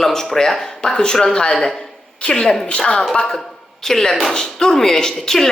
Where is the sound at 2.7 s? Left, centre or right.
Left.